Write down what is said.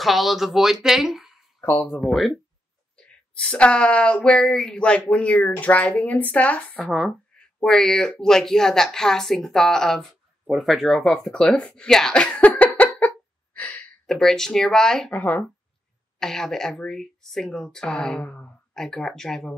Call of the Void thing. Call of the Void? Where, like, when you're driving and stuff. Uh-huh. Where you, like, you had that passing thought of, what if I drove off the cliff? Yeah. The bridge nearby. Uh-huh. I have it every single time I drive over.